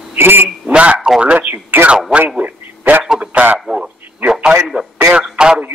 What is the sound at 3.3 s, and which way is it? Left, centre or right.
Speech, right.